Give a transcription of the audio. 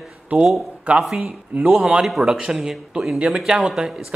तो काफ़ी लो हमारी प्रोडक्शन ही है। तो इंडिया में क्या होता है, इसका